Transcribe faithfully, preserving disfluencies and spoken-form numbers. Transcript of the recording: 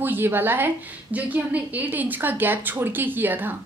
वो ये वाला है जो कि हमने एट इंच का गैप छोड़ के किया था।